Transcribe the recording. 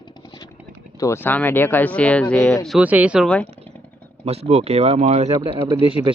તો સામે દેખાય છે જે શું છે ઈશ્વરભાઈ? મસબો કહેવામાં આવે છે આપણે દેશી.